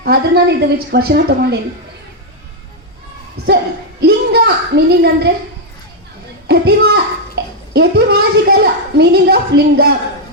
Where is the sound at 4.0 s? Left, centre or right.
Right.